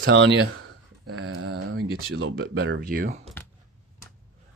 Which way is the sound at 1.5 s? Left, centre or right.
Right.